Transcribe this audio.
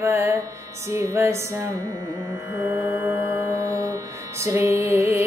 Shiva Shambho Shri.